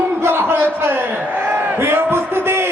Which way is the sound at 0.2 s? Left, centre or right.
Right.